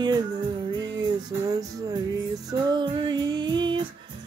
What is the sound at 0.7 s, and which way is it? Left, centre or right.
Music, centre.